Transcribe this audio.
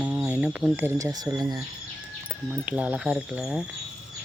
என்ன பூன்னு தெரிஞ்சால் சொல்லுங்கள் கமெண்ட்டில். அழகாக இருக்குல்ல?